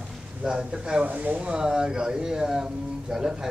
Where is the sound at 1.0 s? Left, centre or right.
Right.